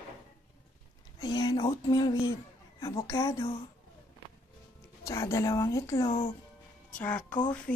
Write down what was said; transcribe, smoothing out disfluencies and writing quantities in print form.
Ayan, oatmeal with avocado. Tsaka dalawang itlog. Tsaka coffee.